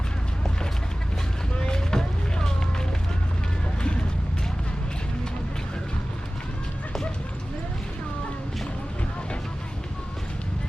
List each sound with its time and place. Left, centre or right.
1.5 s vehicle: centre